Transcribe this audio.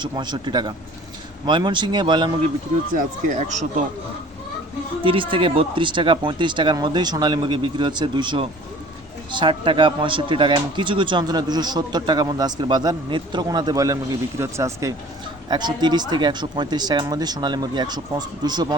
165 টাকা। ময়মনসিংহে ব্রয়লার মুরগি বিক্রি হচ্ছে আজকে 130 থেকে 32 টাকা 35 টাকার মধ্যেই। সোনালী মুরগি বিক্রি হচ্ছে 260 টাকা 65 টাকা এবং কিছু কিছু অঞ্চলে 270 টাকা পর্যন্ত আজকের বাজার। নেত্রকোনাতে ব্রয়লার মুরগি বিক্রি হচ্ছে আজকে 130 থেকে 135 টাকার মধ্যে, সোনালী মুরগি 250।